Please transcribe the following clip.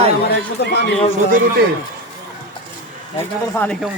শুধু রুটি। এক বোতল পানি।